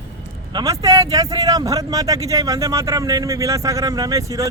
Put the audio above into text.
నమస్తే, జై శ్రీరామ్, భరత్ మాతాకి జై, వందే మాతరం. నేను మీ విలాసాగరం రమేష్. ఈరోజు